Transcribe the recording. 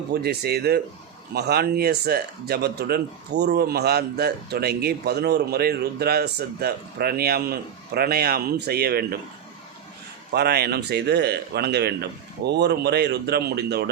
பூஜை செய்து மகான்யச ஜபத்துடன் பூர்வ மகாந்த தொடங்கி 11 முறை ருத்ராசத்த பிரணயாமம் செய்ய வேண்டும். பாராயணம் செய்து வணங்க வேண்டும். ஒவ்வொரு முறை ருத்ரம் முடிந்தவுடன்.